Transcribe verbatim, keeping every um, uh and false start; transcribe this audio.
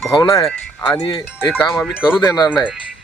भावना आहे आणि हे काम आम्ही करू देणार नाही.